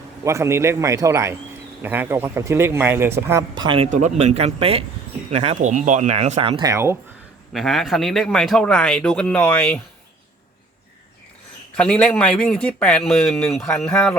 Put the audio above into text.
ว่าคันนี้เลขไมล์เท่าไหร่นะฮะก็วัดกันที่เลขไมล์เลยสภาพภายในตัวรถเหมือนกันเป๊ะนะฮะผมเบาะหนัง 3 แถว นะฮะคันนี้เลขไมล์เท่าไหร่ดูกันหน่อย คันนี้เลขไมล์วิ่งอยู่ที่